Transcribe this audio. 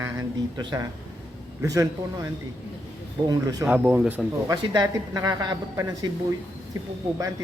Dito sa Luzon po, no, auntie? Buong Luzon. Ah, buong Luzon po. Oo, kasi dati nakakaabot pa ng Cebu, Cebu po ba, auntie?